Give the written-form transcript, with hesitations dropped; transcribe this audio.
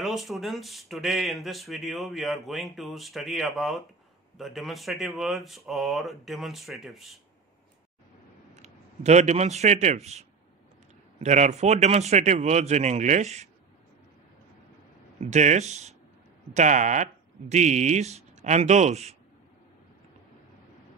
Hello students, today in this video we are going to study about the demonstrative words or demonstratives. The demonstratives. There are four demonstrative words in English: this, that, these and those.